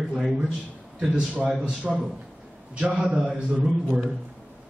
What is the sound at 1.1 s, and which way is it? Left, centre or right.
A man's voice, right.